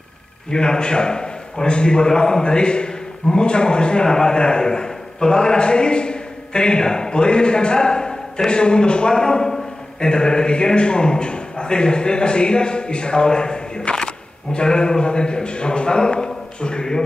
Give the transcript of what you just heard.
Y una push-up. Con ese tipo de trabajo notaréis mucha congestión en la parte de arriba. Total de las series, 30. Podéis descansar 3 segundos, 4, entre repeticiones como mucho. Hacéis las 30 seguidas y se acaba el ejercicio. Muchas gracias por vuestra atención. Si os ha gustado, suscribíos.